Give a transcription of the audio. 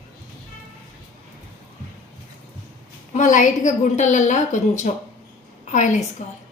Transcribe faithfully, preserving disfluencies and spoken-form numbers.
మా లైట్గా గుంటలల్లో కొంచెం ఆయిల్ వేసుకోవాలి.